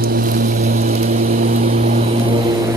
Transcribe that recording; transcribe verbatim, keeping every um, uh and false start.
(no speech)